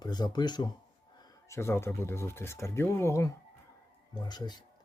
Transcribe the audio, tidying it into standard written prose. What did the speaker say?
Запишу. Ще завтра буде зустріч з кардіологом. Може, щось.